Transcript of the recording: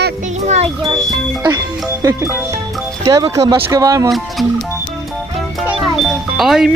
Gel bakalım, başka var mı? Ay.